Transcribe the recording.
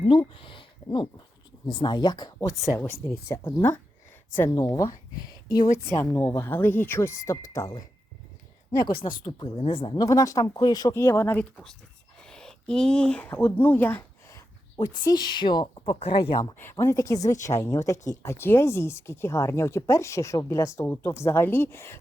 Одну, ну, не знаю, як оце ось, дивіться, одна, це нова, і оця нова, але її чогось стоптали. Ну, якось наступили, не знаю. Ну, вона ж там кое-що є, вона відпуститься. І одну я, оці, що по краям, вони такі звичайні, отакі, а ті азійські, ті гарні, а оті перші, що біля столу, то взагалі.